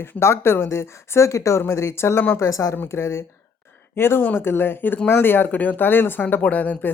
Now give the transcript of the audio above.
Doctor வந்து sir கிட்ட ஒரு மாதிரி செல்லமாக பேச ஆரம்பிக்கிறாரு. எதுவும் உனக்கு இல்லை, இதுக்கு மேலே யாருக்கூடயும் தலையில் சண்டை போடாதுன்னு.